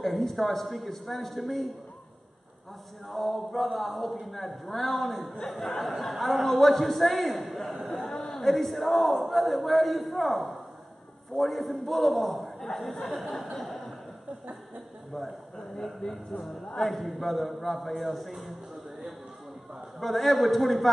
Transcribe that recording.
And he started speaking Spanish to me. I said, oh, brother, I hope you're not drowning. I don't know what you're saying. And he said, oh, brother, where are you from? 40th and Boulevard. But thank you, Brother Raphael Sr. Brother Edward, 25.